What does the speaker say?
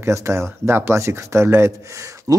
И оставил. Да, пластик оставляет.